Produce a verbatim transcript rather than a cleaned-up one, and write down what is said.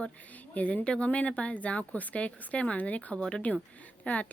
এইজনীতো গমেই নাপায়। যাওঁ খোজকাঢ়ি খোজকাঢ়ি মানুহজনীক খবৰটো দিওঁ। ৰাতি।